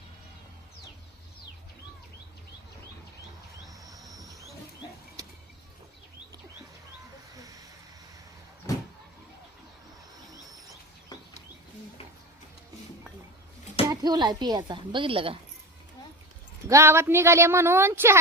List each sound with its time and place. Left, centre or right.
4.1 s a sound: centre
7.3 s vehicle: centre
11.1 s bird: centre
13.9 s speech: centre
16.6 s speech: centre